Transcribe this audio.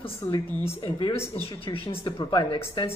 Facilities and various institutions to provide an extensive